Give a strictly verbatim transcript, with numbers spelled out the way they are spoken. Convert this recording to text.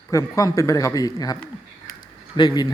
เพิ่มความเป็นไปได้เข้าไปอีกนะครับ เลขวิน